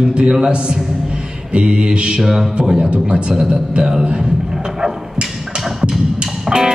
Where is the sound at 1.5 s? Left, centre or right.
Right.